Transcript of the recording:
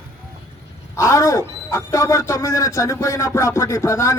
6 October 9న చనిపోయినప్పుడు అప్పటి ప్రధాని.